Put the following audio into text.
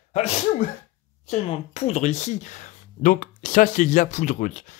Tellement de poudre ici. Donc ça, c'est de la poudreuse.